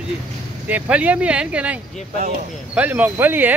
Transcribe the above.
जी। ते फलियां भी हैं कि नहीं? जी, फलियां भी हैं। मूंगफली है।